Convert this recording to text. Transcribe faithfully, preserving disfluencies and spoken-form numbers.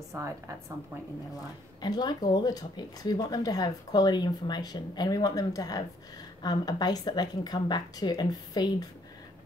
Suicide at some point in their life. And like all the topics, we want them to have quality information, and we want them to have um, a base that they can come back to and feed.